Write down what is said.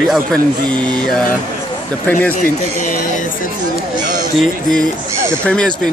Reopen the Premier's been. The Premier's been.